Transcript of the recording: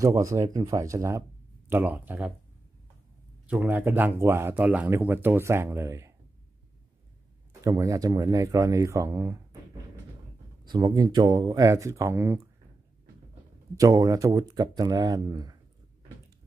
โจกอนซาเลสเป็นฝ่ายชนะตลอดนะครับ ช่วงแรกก็ดังกว่าตอนหลังนี่ฮุมเบโตแซงเลย ก็เหมือนอาจจะเหมือนในกรณีของ สโมกกิ้งโจของ โจณัฐวุฒิกับทางด้าน